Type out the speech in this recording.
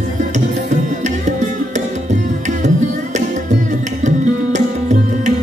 (no speech)